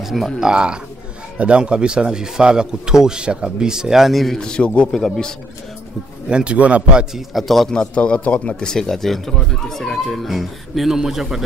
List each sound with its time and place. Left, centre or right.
0.0 s speech: centre
0.4 s speech: centre
4.4 s speech: centre
6.2 s speech: centre
7.2 s speech: centre